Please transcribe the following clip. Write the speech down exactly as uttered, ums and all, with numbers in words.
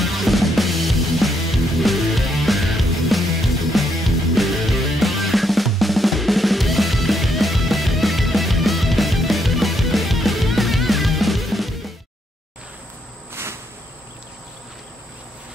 (no speech)